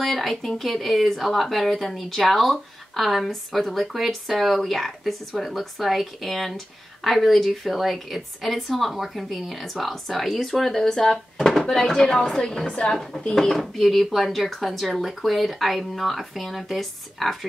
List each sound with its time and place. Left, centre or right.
0.0 s speech: centre
10.9 s a woman's voice: centre
12.6 s speech: left
13.3 s a woman's voice: centre